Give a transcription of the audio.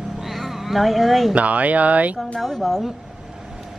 Nội ơi. Nội ơi. Con đói bụng.